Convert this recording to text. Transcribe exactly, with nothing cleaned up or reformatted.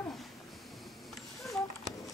Come on. Come on.